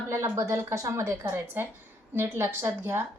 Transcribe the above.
आपल्याला बदल कशामध्ये करायचा आहे नीट लक्षात घ्या.